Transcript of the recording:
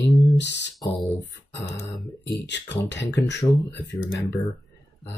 Names of each content control. If you remember,